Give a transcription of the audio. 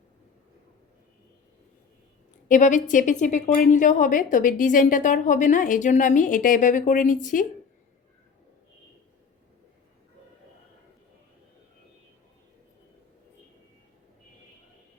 এভাবে চেপে চেপে করে নিলেও হবে, তবে ডিজাইনটা তো আর হবে না, এই জন্য আমি এটা এভাবে করে নিচ্ছি।